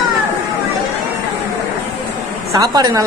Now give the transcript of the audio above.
சாப்பாடு நல்லா.